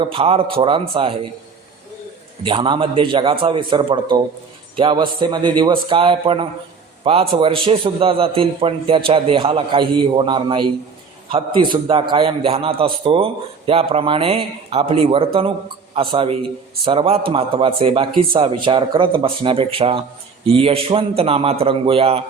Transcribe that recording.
फार थोरांचा आहे. ध्यानामध्ये जगाचा विसर पडतो. त्या अवस्थेमध्ये दिवस काय, पण 5 वर्षेसुद्धा जातील, पण त्याच्या देहाला काहीही होणार नाही. हत्तीसुद्धा कायम ध्यानात असतो. त्याप्रमाणे आपली वर्तणूक असावी. सर्वात महत्त्वाचे, बाकीचा विचार करत बसण्यापेक्षा यशवंत नामात रंगूया.